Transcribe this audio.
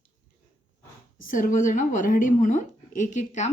सर्वजण वऱ्हाडी म्हणून एक एक काम.